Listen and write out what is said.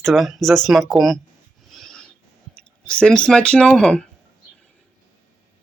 За смаком. Всім смачного!